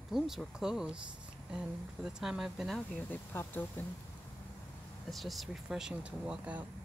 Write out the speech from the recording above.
Blooms were closed, and for the time I've been out here, they popped open. It's just refreshing to walk out.